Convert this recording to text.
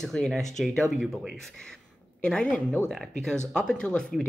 Basically an SJW belief. And I didn't know that because up until a few